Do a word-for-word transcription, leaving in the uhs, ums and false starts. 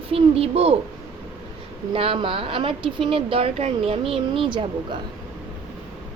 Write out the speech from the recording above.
Tiffin দিব? না মা, আমার টিফিনের দরকার নেই, আমি এমনিই যাবো গা।